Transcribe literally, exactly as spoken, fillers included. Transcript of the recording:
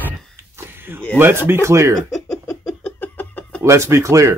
Yeah. Let's be clear. Let's be clear.